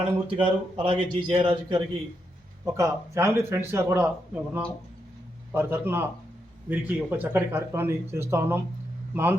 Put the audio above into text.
నారాయణమూర్తి గారు అలాగే జి జయరాజు గారికి ఒక ఫ్యామిలీ ఫ్రెండ్స్గా కూడా మేము ఉన్నాం. వారి తరఫున వీరికి ఒక చక్కటి కార్యక్రమాన్ని చేస్తూ ఉన్నాం. మా.